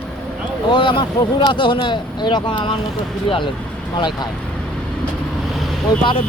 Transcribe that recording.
ওই আমার শ্বশুর আছে ওখানে, এরকম আমার মতো সিরিয়ালে মালাই খায় ওই পারে।